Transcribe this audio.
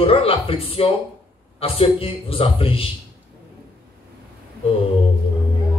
Rends l'affliction à ceux qui vous affligent. Oh.